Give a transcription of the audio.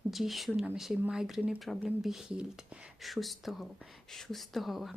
যিশুর নামে সেই মাইগ্রেনের problem B healed, সুস্থ হও, সুস্থ হও।